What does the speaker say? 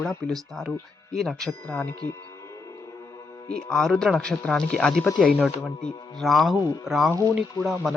కూడా పిలుస్తారు. ఈ నక్షత్రానికి, ఈ ఆరుద్ర నక్షత్రానికి అధిపతి అయినటువంటి రాహువుని కూడా మనం.